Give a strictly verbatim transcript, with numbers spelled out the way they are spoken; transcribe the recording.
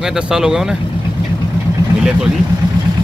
दस साल हो गए उन्हें। मिले तो जी।